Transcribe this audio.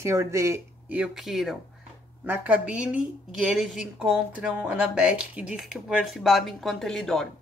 Sr. D e o Kiron na cabine e eles encontram Annabeth, que diz que o Percy baba enquanto ele dorme.